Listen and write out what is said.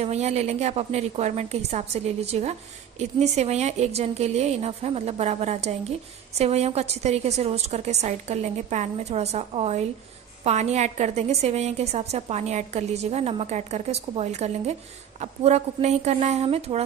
सेवइयाँ ले लेंगे, आप अपने रिक्वायरमेंट के हिसाब से ले लीजिएगा। इतनी सेवइयाँ एक जन के लिए इनफ है, मतलब बराबर आ जाएंगी। सेवइयों को अच्छी तरीके से रोस्ट करके साइड कर लेंगे। पैन में थोड़ा सा ऑयल, पानी ऐड कर देंगे। सेवइयाँ के हिसाब से आप पानी ऐड कर लीजिएगा। नमक ऐड करके इसको बॉईल कर लेंगे। अब पूरा कुक नहीं करना है हमें, थोड़ा।